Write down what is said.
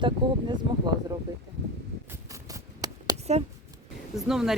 Такого б не змогла зробити. Все. Знов на